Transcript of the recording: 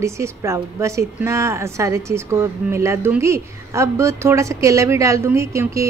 सी sprout, बस इतना सारे चीज़ को मिला दूंगी। अब थोड़ा सा केला भी डाल दूंगी क्योंकि